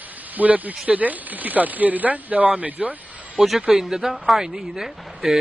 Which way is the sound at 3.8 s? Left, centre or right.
Centre.